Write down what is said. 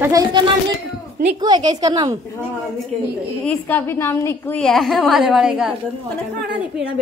अच्छा, इसका नाम निक्कू है क्या इसका नाम? इसका भी नाम निक्कू ही है हमारे वाले का। खाना नहीं पीना।